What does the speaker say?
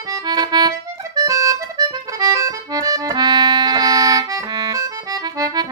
(no speech)